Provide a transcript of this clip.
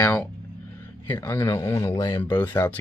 Now, here, I want to lay them both out